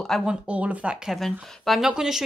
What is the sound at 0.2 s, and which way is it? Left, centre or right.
Speech, right.